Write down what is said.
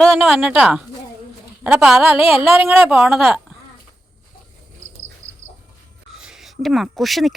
തന്നെ വന്നിട്ടാ. എടാ പറ, അല്ലേ എല്ലാരും കൂടെ പോണത്. എന്റെ മക്കുഷ്.